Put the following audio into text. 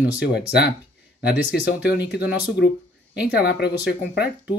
No seu WhatsApp, na descrição tem o link do nosso grupo. Entra lá para você comprar tudo.